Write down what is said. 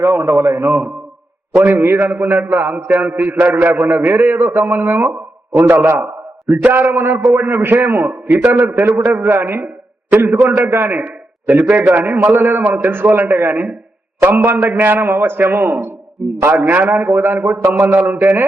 ఉండవలేను. పోనీ మీరు అనుకున్నట్లు అంశాంతి ఇట్లాంటి లేకుండా వేరే ఏదో సంబంధమేమో ఉండాలా. విచారమనర్పబడిన విషయము ఇతరులకు తెలుపుటకు గాని తెలుసుకుంటకు గాని తెలిపే గాని మళ్ళా లేదా మనం తెలుసుకోవాలంటే గాని సంబంధ జ్ఞానం అవశ్యము. ఆ జ్ఞానానికి ఒకదానికి సంబంధాలు ఉంటేనే.